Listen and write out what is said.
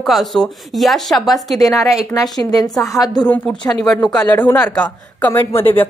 असो, या शाबासकी देणाऱ्या एकनाथ शिंदेंचा हात धरून पुढच्या निवडणुका लढवणार का? कमेंटमध्ये व्यक्त.